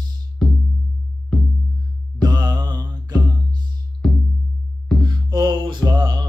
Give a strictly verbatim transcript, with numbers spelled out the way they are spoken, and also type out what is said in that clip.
Dagas, o zwaar.